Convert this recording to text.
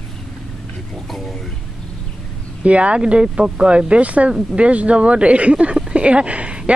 Dej pokoj. Jak dej pokoj, běž do vody.